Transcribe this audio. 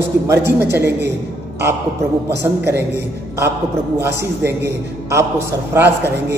उसकी मर्जी में चलेंगे, आपको प्रभु पसंद करेंगे, आपको प्रभु आशीष देंगे, आपको सरफराज करेंगे।